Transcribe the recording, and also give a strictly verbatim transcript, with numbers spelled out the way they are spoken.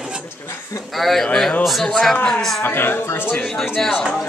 All right, wait. So what happens? Okay, first two, What do we do now?